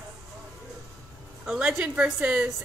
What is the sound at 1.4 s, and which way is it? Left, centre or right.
A woman's voice, centre.